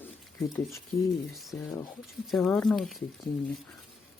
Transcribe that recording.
Квіточки і все. Хочеться гарного цвітіння.